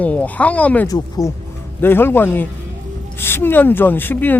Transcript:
항암에 좋고, 내 혈관이 10년 전, 12년